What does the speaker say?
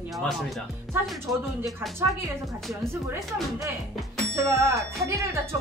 맞습니다. 사실 저도 이제 같이 하기 위해서 같이 연습을 했었는데 제가 다리를 다쳐.